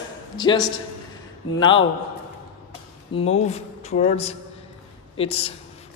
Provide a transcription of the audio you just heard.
Just now move towards its